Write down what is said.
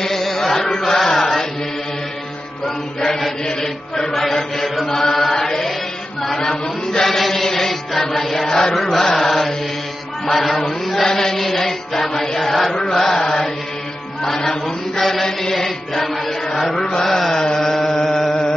அருள்வாயே. கொங்கணகிரிக்குள் வளர் பெருமாளே மனமுந்தன நினைத்தமைய அருள்வாயே. மனமுந்தன நினைத்தமைய அருள்வாயே. மனமுந்தன நினைத்தமைய அருள்வாயே.